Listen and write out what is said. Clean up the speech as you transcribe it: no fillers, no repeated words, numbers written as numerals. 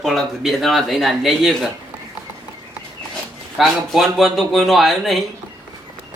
પડે બે જણા જઈને આલી લઈએ કે, કારણ કે ફોન બોન તો કોઈનો આવ્યો નહીં.